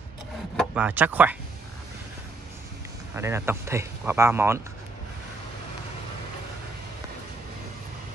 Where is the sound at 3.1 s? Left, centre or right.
Centre.